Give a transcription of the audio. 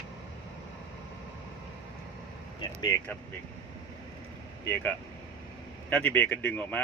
เนี่ยเบรกครับเบรก เบรกอะ ยามที่เบรกก็ดึงออกมา